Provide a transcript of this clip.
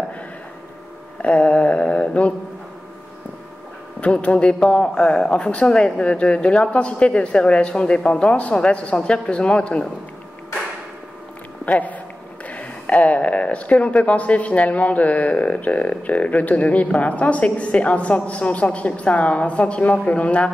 dont on dépend, en fonction de l'intensité de ces relations de dépendance, on va se sentir plus ou moins autonome. Bref. Ce que l'on peut penser finalement de l'autonomie pour l'instant, c'est que c'est un sentiment que l'on a.